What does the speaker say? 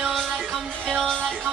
Like I'm feel like.